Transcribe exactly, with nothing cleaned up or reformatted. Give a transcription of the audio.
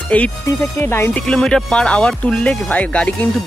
Eighty থেকে ninety kilometre per hour তুললে ভাই গাড়ি কিন্তু।